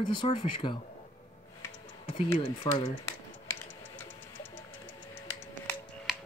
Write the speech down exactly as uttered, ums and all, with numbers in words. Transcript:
Where'd the swordfish go? I think he went further.